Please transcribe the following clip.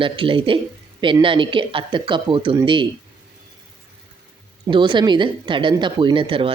నట్లయితే పెన్నానికి అతక్కపోతుంది. దోశ మీద తడంతా పోయిన తర్వాత.